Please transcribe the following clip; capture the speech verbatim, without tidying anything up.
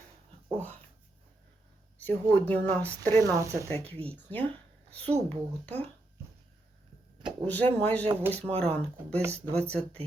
О, сьогодні у нас тринадцяте квітня, субота, уже майже восьма ранку, без двадцяти.